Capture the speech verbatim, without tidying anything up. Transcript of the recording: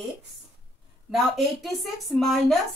Now eighty-six minus